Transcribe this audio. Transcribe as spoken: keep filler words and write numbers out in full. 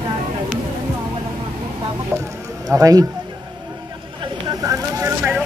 Okay.